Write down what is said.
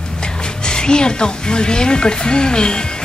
Cierto, me olvidé mi perfume.